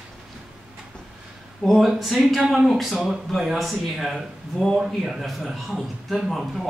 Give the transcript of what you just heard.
Och sen kan man också börja se här, vad är det för halter man pratar.